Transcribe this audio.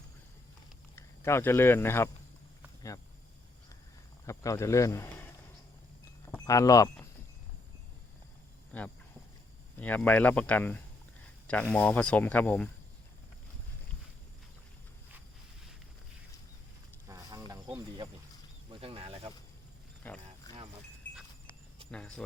เก้าเจริญนะครับ ครับ ครับเก้าเจริญ ผ่านรอบ นะครับ นี่ครับใบรับประกัน จากหมอผสมครับผม หาทางดังคมดีครับนี่เมืองข้างหน้าแล้วครับ ครับ งามครับ น่าสวย